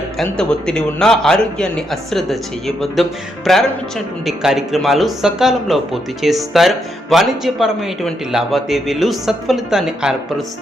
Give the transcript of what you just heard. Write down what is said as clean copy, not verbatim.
ఎంత ఒత్తిడి ఉన్నా ఆరోగ్యాన్ని అశ్రద్ధ చేయవద్దు. ప్రారంభించినటువంటి కార్యక్రమాలు సకాలంలో పూర్తి చేస్తారు. వాణిజ్యపరమైనటువంటి లావాదేవీలు సత్ఫలితాన్ని ఏర్పరుస్తాయి.